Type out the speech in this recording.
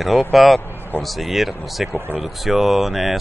Europa, conseguir, no sé, coproducciones.